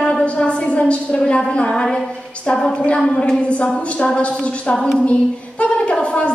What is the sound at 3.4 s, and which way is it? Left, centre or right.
A woman's voice, left.